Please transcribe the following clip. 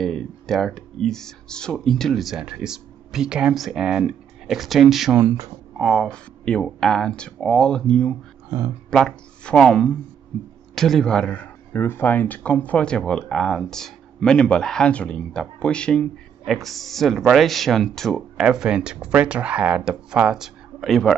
That is so intelligent. It becomes an extension of you, and all new platform deliver refined, comfortable, and minimal handling, the pushing acceleration to event greater higher the fast ever.